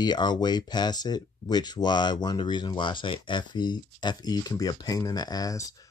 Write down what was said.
Our way past it, which why one of the reasons why I say FE can be a pain in the ass.